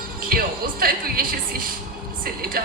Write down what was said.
কি অবস্থায় তুই এসেছিস? ছেলেটা।